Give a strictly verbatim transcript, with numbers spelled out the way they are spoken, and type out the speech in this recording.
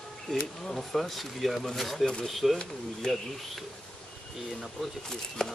Et en face, il y a un monastère de sœurs où il y a douze sœurs. И напротив есть.